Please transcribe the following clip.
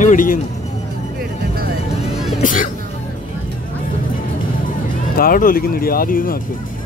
പിടിക്കുന്നു. താഴോട്ട് ഒലിക്കുന്നിടി. ആദ്യം ഇത് നോക്ക്.